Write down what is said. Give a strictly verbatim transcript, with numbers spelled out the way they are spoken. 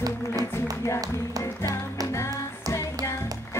Ulicu ja hitam nasmejan.